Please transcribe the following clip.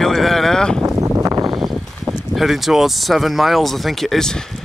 Nearly there now. Heading towards 7 miles, I think it is.